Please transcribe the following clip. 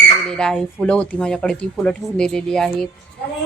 दिलेलं आहे. फुलं होती माझ्याकडे, ती फुलं ठेवून दिलेली आहेत.